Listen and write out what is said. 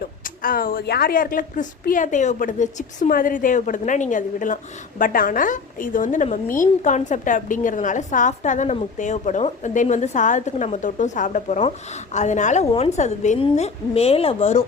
யார் யாருக்கெல்லாம் கிறிஸ்பியாக தேவைப்படுது, சிப்ஸ் மாதிரி தேவைப்படுதுன்னா நீங்கள் அது விடலாம். பட் ஆனால் இது வந்து நம்ம மீன் கான்செப்ட் அப்படிங்கிறதுனால சாஃப்டாக தான் நமக்கு தேவைப்படும். தென் வந்து சாதத்துக்கு நம்ம தொட்டும் சாப்பிட போகிறோம். அதனால் ஒன்ஸ் அது வெந்து மேலே வரும்.